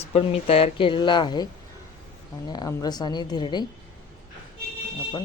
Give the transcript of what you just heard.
पण मी तयार केलेला आहे आणि आमरस आणि धिरडे आपण.